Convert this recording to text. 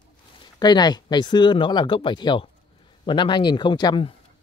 Cây này ngày xưa nó là gốc vải thiều. Vào năm 2000.